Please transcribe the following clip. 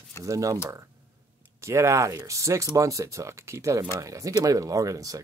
the number. Get out of here. 6 months it took. Keep that in mind. I think it might have been longer than 6.